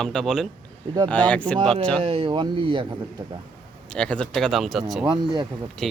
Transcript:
দামটা বলেন। এটার দাম এক সেট তোমার বাচ্চা। অনলি 1000 টাকা। 1000 টাকা দাম চাচ্ছেন। অনলি 1000। ঠিক।